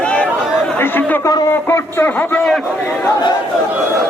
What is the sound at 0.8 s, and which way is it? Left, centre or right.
Chatter, left.